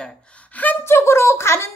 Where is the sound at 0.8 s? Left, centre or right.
Left.